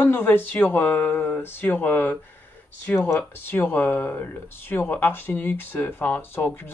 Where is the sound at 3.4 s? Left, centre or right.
Left.